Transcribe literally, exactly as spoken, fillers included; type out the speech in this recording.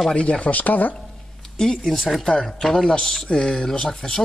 Varilla roscada y insertar todos las, eh, los accesorios.